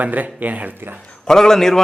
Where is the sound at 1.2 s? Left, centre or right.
Centre.